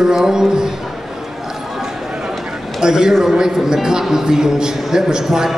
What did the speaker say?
Old, a year away from the cotton fields that was quite